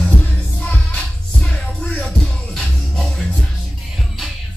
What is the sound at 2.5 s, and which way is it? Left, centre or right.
Music, centre.